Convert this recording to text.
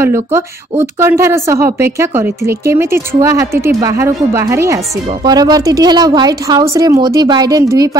ଲୋକ ଉତ୍କଣ୍ଠାର ସହ ଅପେକ୍ଷା କରିଥିଲେ, କେମିତି ଛୁଆ ହାତୀଟି ବାହାରକୁ ବାହାରି ଆସିବ। ପରବର୍ତ୍ତୀଟି ହେଲା, ହ୍ୱାଇଟ୍ ହାଉସରେ ମୋଦି ବାଇଡେନ।